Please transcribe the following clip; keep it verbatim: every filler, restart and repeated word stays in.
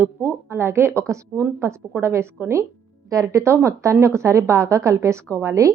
ఉప్పు అలాగే ఒక స్పూన్ పసుపు కూడా వేసుకొని గరిటెతో మొత్తాన్ని ఒకసారి బాగా కలిపేసుకోవాలి.